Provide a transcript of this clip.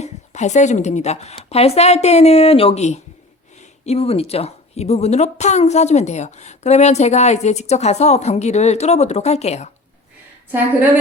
발사해주면 됩니다. 발사할 때는 여기 이 부분 있죠? 이 부분으로 팡 쏴주면 돼요. 그러면 제가 이제 직접 가서 변기를 뚫어보도록 할게요. 자, 그러면.